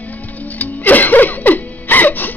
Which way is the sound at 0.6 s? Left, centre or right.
Left.